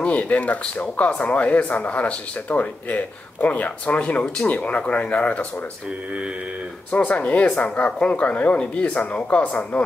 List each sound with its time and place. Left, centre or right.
0.0 s speech: left
6.9 s speech: left